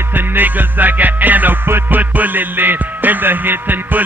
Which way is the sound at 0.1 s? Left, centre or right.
Right.